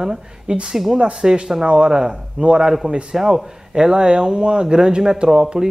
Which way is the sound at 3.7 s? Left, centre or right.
Right.